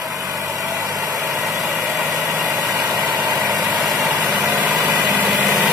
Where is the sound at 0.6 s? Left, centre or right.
Right.